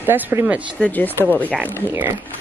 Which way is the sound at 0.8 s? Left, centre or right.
Left.